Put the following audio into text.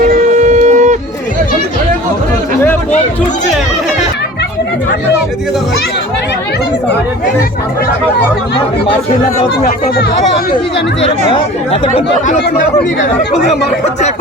আমি কি জানি যে এরকম।